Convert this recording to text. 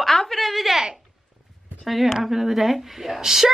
Outfit of the day. Should I do an outfit of the day? Yeah. Sure.